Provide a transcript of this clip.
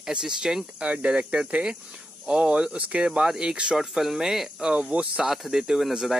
Assistant director थे और उसके बाद एक शॉर्ट फिल्म में वो साथ देते हुए नजर आए।